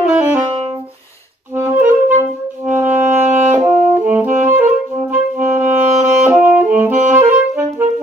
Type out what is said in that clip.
(no speech)